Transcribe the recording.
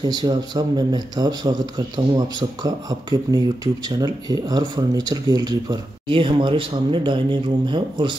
कैसे हो आप सब? मैं मेहताब स्वागत करता हूं आप सबका आपके अपने YouTube channel AR furniture gallery पर। ये हमारे सामने डाइनिंग रूम है और।